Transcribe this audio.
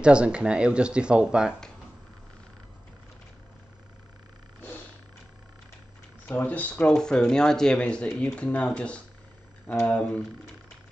Doesn't connect, it'll just default back. So I just scroll through, and the idea is that you can now just